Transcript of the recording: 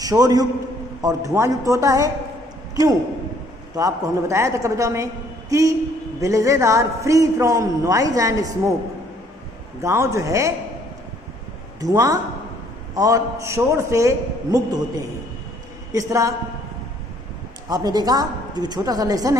शोरयुक्त और धुआं युक्त होता है। क्यों? तो आपको हमने बताया था कविता में कि villages are free from noise and smoke. गांव जो है धुआं और शोर से मुक्त होते हैं। इस तरह आपने देखा जो छोटा सा लेसन।